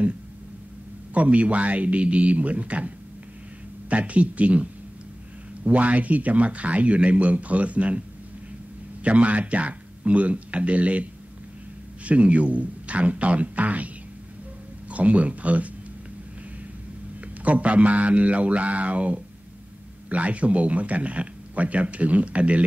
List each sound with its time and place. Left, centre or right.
1.1 s a man's voice: right
3.9 s a man's voice: right
9.0 s a man's voice: right
17.2 s a man's voice: right